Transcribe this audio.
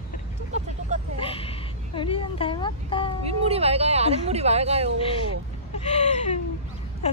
똑같아, 똑같아. 우리는 닮았다. 윗물이 맑아요, 아랫물이 맑아요.